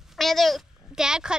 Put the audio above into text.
And Dad cut.